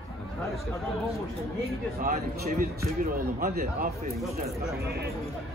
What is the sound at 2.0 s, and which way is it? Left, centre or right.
A man's voice, right.